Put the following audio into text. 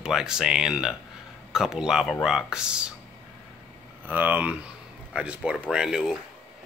Black sand, a couple lava rocks. I just bought a brand new